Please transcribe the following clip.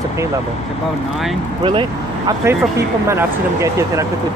The pain level? It's about 9. Really? I pray for people, man. I've seen them get healed. Can I quickly